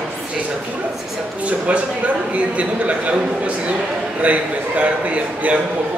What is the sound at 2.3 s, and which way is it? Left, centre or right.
A man's voice, right.